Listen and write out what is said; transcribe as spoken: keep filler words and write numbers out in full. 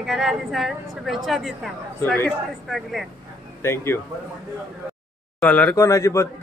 दिसा शुभेच्छा दिता शुभेच्छा. सगळ्यांक. Thank you. Colour कोणाची.